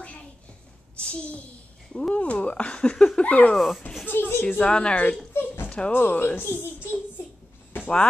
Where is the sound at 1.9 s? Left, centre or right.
Centre.